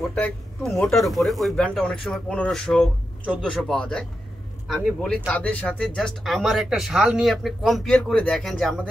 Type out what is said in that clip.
ওটা একটু মোটার উপরে, ওই ব্র্যান্ডটা অনেক সময় 1500 1400 পাওয়া যায়। আমি বলি তাদের সাথে জাস্ট আমার একটা শাল নিয়ে আপনি কম্পেয়ার করে দেখেন যে আমাদের।